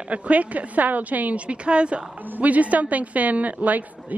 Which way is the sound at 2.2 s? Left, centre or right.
Right.